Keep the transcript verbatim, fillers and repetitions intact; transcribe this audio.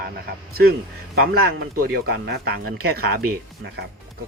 นะครับ ซึ่งปั๊มล่างมันตัวเดียวกันนะ ต่างกันแค่ขาเบรกนะครับก็